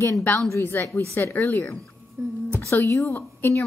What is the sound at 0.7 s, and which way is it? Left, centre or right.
A woman's voice, left.